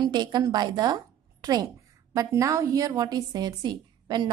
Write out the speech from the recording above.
Taken by the train. But now here what is said, see, when